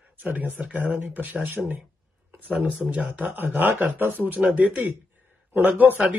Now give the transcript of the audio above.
ساڈیاں سرکاراں نے، پرشاسن نے سانوں سمجھاتا، آگاہ کرتا، سوچنا دیتی۔ ہن اگوں ساڈی۔